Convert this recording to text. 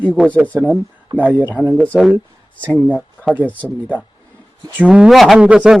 이곳에서는 나열하는 것을 생략하겠습니다. 중요한 것은